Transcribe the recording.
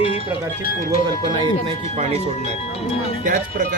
प्रकारची पूर्वकल्पना येत नाही की पाणी सोडणार. त्याच प्रकारे.